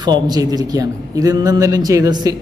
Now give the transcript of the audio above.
Form ചെയ്തിരിക്കുകയാണ്. ഇത് ഇന്നെന്തെങ്കിലും ചെയ്ത.